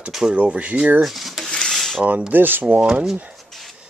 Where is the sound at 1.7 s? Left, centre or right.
Centre.